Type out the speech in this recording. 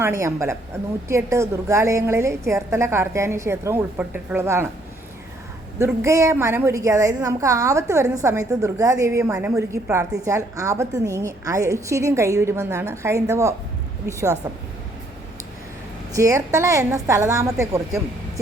അമ്പലം. 108 ദുർഗാലയങ്ങളിൽ ചേർത്തല കാർത്യായനി ക്ഷേത്രവും ഉൾപ്പെട്ടിട്ടുള്ളതാണ്. ദുർഗയെ മനമൊരുക്കി, അതായത് നമുക്ക് ആപത്ത് വരുന്ന സമയത്ത് ദുർഗാദേവിയെ മനമൊരുക്കി പ്രാർത്ഥിച്ചാൽ ആപത്ത് നീങ്ങി ഐശ്വര്യം കൈവരുമെന്നാണ് ഹൈന്ദവ വിശ്വാസം. ചേർത്തല എന്ന സ്ഥലനാമത്തെക്കുറിച്ചും.